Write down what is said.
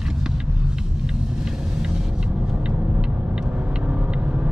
(no speech)